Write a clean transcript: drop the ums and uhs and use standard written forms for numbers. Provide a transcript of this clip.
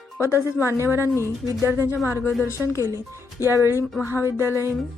व तसेच मान्यवरांनी विद्यार्थ्यांचे मार्गदर्शन केले. यावेळी महाविद्यालयीन.